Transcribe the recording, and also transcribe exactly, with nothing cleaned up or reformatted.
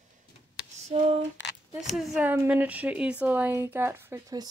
So this is a miniature easel I got for Christmas.